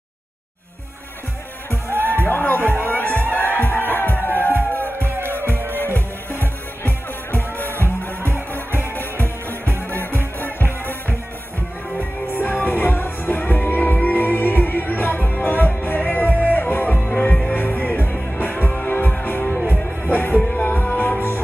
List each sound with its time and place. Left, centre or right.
2.2 s music: left
3.1 s music: right
3.6 s music: left
4.9 s music: right
5.8 s music: left
9.8 s music: left